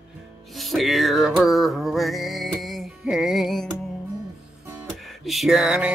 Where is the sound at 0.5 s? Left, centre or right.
Centre.